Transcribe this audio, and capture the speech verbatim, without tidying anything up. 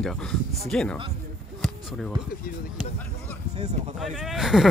だよ。すげえなそれは。センスの塊。